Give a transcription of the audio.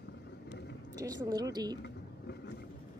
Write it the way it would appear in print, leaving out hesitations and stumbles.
Just a little deep.